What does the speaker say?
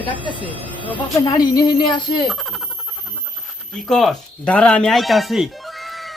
ডাকতেছে, তোর বাপে নাড়ি নিয়ে নিয়ে আসে। কি কস? দাঁড়া, আমি আইতাছি।